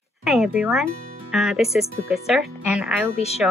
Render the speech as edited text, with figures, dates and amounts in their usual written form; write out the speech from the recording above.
Hi everyone, this is Puka Surf, and I will be